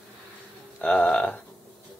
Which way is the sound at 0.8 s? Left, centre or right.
Centre.